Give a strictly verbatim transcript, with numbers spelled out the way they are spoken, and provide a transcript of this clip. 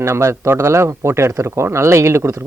நம்ம தோட்டத்தில் போட்டு எடுத்திருக்கோம். நல்ல ஈல்டு கொடுத்துருக்கோம்.